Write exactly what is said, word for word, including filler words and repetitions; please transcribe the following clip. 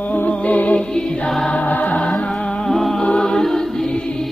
Lusikila.